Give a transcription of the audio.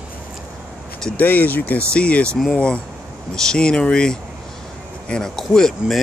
Today, as you can see, it's more machinery and equipment.